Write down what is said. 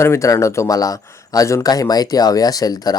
तर मित्रांनो, तुम्हाला अजून काही माहिती हवी असेल तर.